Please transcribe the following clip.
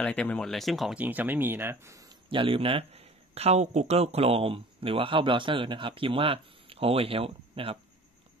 อะไรเต็มไปหมดเลย ซึ่งของจริงจะไม่มีนะ อย่าลืมนะ เข้า Google Chrome หรือว่าเข้าเบราว์เซอร์นะครับ พิมพ์ว่า Huawei Health นะครับ